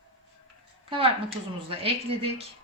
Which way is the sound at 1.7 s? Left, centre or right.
Centre.